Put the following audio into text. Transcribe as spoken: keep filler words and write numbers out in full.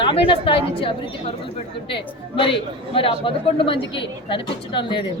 గ్రామీణ స్థాయి నుంచి అభివృద్ధి పరుగులు పెడుతుంటే మరి మరి ఆ పదకొండు మందికి కనిపించడం లేదు.